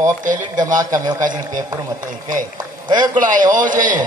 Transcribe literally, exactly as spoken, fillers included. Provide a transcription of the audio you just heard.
Pelin dama kam yo kajin paper mate ke. E kulai ho je.